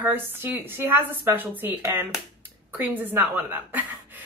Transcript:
She has a specialty, and creams is not one of them.